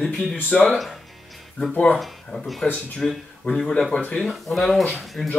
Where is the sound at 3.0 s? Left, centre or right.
Centre.